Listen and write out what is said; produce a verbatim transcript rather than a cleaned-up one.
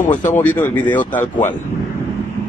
Como estamos viendo en el video tal cual.